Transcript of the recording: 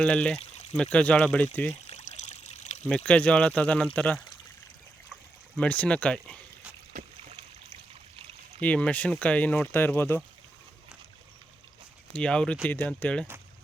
ಮೆಕ್ಕೆಜೋಳ ಬೆಳಿತೀವಿ. ಮೆಕ್ಕೆಜೋಳ ತದನಂತರ ಮೆಣಸಿನಕಾಯಿ. ಈ ಮೆಣಸಿನಕಾಯಿ ನೋಡ್ತಾ ಇರ್ಬೋದು ಯಾವ ರೀತಿ ಇದೆ ಅಂತೇಳಿ.